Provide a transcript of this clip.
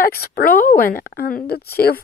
Exploring, and let's see if